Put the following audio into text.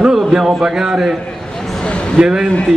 Noi dobbiamo pagare gli eventi.